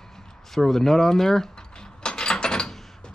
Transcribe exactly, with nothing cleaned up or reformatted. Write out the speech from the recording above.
Throw the nut on there.